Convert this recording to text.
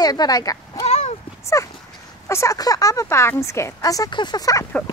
Hjælper dig i gang. Så. Og så kør op ad bakken, skat. Og så kør for fart på.